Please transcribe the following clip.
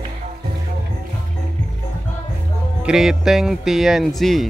Keriting Tianji.